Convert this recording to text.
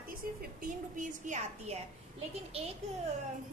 सिर्फ 15 रुपीज़ की आती है, लेकिन एक।